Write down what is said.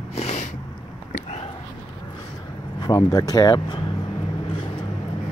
From the cap.